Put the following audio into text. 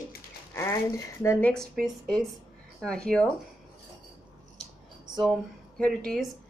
And the next piece is here. So here it is.